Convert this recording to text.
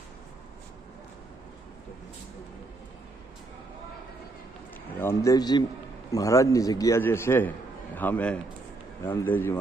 રામદેવજી મહારાજની જગ્યા જે છે, સામે રામદેવજી.